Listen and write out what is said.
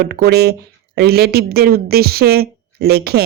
করে রিলেটিভদের উদ্দেশ্যে লেখেন।